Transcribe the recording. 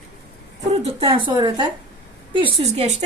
Kuruduktan sonra da bir süzgeçte.